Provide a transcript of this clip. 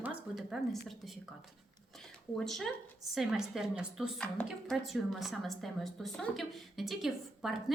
У вас буде певний сертифікат. Отже, це майстерня стосунків. Працюємо саме з темою стосунків не тільки в партнерстві.